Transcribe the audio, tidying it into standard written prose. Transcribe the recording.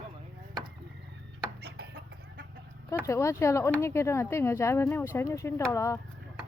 Koj tseem ua tsi los ua nyiaj kiag rau tej nkawd tsav nej ua saib nyuj sib nraus los.